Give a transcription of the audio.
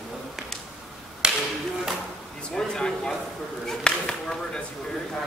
So if you do it, He's going to attack you. Move forward as you parry.